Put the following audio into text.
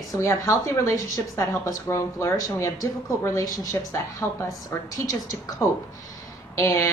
So we have healthy relationships that help us grow and flourish, and we have difficult relationships that help us or teach us to cope. And